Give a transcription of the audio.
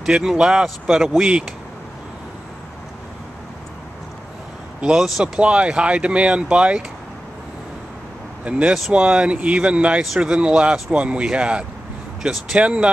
Didn't last but a week. Low supply, high demand bike. And this one even nicer than the last one we had. Just 10.